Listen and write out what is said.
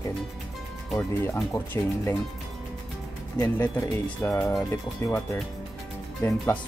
Or the anchor chain length. Then letter A is the depth of the water. Then plus